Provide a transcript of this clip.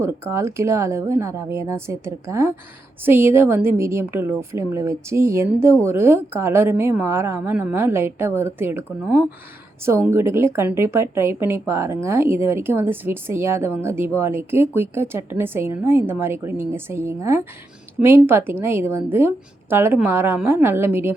ஒரு 1/4 கிலோ அளவு நான் ரவையை தான் சேர்த்துருக்கேன். ஸோ இதை வந்து medium to low ஃப்ளேமில் வச்சு எந்த ஒரு கலருமே மாறாமல் நம்ம லைட்டாக வறுத்து எடுக்கணும். ஸோ உங்கள் வீட்டுக்குள்ளே கண்டிப்பாக ட்ரை பண்ணி பாருங்கள். இது வரைக்கும் வந்து ஸ்வீட் செய்யாதவங்க தீபாவளிக்கு குயிக்காக சட்டுன்னு செய்யணுன்னா இந்த மாதிரி கூட நீங்கள் செய்யுங்க. மெயின் பார்த்திங்கன்னா இது வந்து கலர் மாறாமல் நல்ல மீடியம்.